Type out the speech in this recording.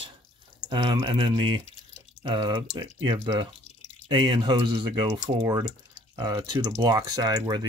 And then you have the AN hoses that go forward to the block side where